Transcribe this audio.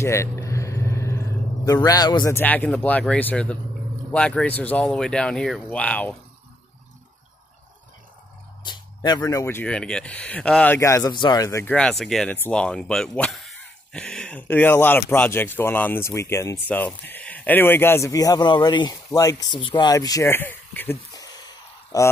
Shit. The rat was attacking the black racer. The black racer's all the way down here. Wow. Never know what you're gonna get. Guys, I'm sorry. The grass, again, it's long, but wow. We got a lot of projects going on this weekend. So anyway, guys, if you haven't already, like, subscribe, share. Good.